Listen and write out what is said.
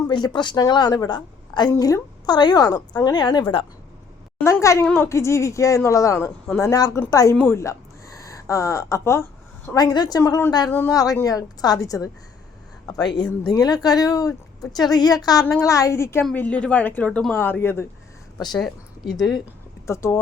വലിയ പ്രശ്നങ്ങളാണ് ഇവിടെ, എങ്കിലും പറയുവാണ്, അങ്ങനെയാണ് ഇവിടെ. സ്വന്തം കാര്യങ്ങൾ നോക്കി ജീവിക്കുക എന്നുള്ളതാണ്. ഒന്നെ ആർക്കും ടൈമും ഇല്ല. അപ്പോൾ ഭയങ്കര ഒച്ചയും ഉണ്ടായിരുന്നെന്ന് അറിയാൻ സാധിച്ചത്. അപ്പോൾ എന്തെങ്കിലുമൊക്കെ ഒരു ചെറിയ കാരണങ്ങളായിരിക്കാം വലിയൊരു വഴക്കിലോട്ട് മാറിയത്. പക്ഷേ ഇത് ഇത്രത്തോളം.